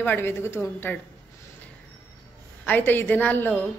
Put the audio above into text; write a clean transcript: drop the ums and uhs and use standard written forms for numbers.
వాడు వెతుకుతూ ఉంటాడు. అయితే ఈ దినాల్లో